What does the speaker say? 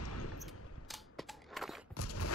(no speech)